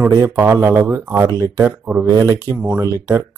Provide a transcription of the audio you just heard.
பால் அளவு 6 லிட்டர், ஒரு வேளைக்கு 3 லிட்டர்.